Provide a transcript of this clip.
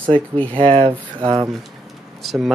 Looks like we have some